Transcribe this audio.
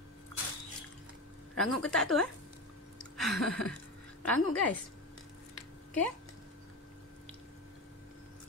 Rangup ke tak tu eh? Rangup guys. Okay.